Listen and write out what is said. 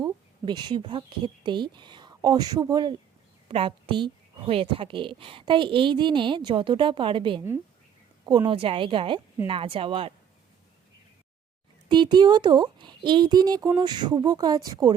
বেশিরভাগ ক্ষেত্রেই অশুভ প্রাপ্তি হয়ে থাকে। তাই এই দিনে যতটা পারবেন কোনো জায়গায় না যাওয়ার। তৃতীয়ত, এই দিনে কোনো শুভ কাজ।